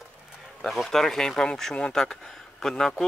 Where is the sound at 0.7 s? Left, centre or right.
Centre.